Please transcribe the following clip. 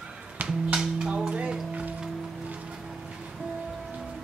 Tàu đây.